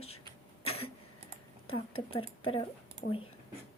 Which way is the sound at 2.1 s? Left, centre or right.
Centre.